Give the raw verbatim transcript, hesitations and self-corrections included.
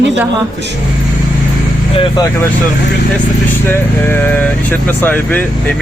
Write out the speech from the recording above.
Daha. Kış. Evet arkadaşlar, bugün Tasty Fish'te e, işletme sahibi Emin.